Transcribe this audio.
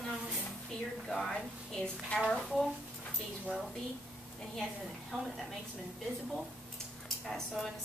Known and feared god. He is powerful, he's wealthy, and he has a helmet that makes him invisible. So in